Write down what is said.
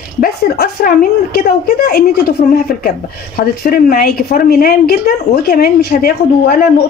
بس الأسرع من كده وكده ان انت تفرميها في الكبه، هتتفرم معاكي فرم ناعم جدا، وكمان مش هتاخد ولا نقطة.